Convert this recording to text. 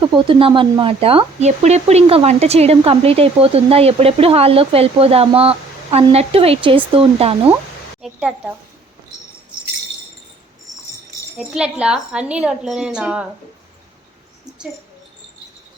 పోతున్నాం అనమాట. ఎప్పుడెప్పుడు ఇంకా వంట చేయడం కంప్లీట్ అయిపోతుందా, ఎప్పుడెప్పుడు హాల్లోకి వెళ్ళిపోదామా అన్నట్టు వెయిట్ చేస్తూ ఉంటాను. ఎట్టట్ట ఎట్లెట్లా అన్ని నోట్లోనేనా?